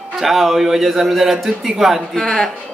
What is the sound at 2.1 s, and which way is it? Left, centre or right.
Speech, centre.